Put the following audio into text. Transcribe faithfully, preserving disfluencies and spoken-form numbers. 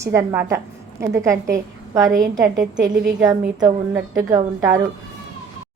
మంచిదన్నమాట. ఎందుకంటే వారు ఏంటంటే తెలివిగా మీతో ఉన్నట్టుగా ఉంటారు.